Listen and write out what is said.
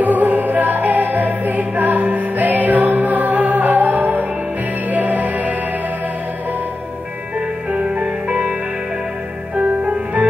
Förlora eller vinna, mig om och om igen.